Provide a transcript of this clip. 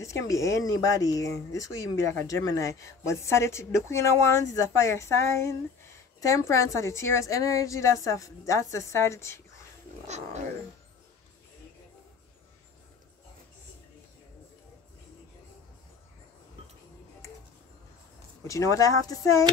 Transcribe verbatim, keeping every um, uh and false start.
This can be anybody. This could even be like a Gemini. But Sagittarius, the Queen of Wands is a fire sign. Temperance, Sagittarius energy. That's a that's a Sagittarius. Lord. But you know what I have to say?